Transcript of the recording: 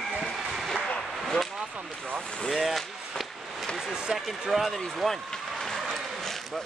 Little off on the draw. Yeah, this is his second draw that he's won. But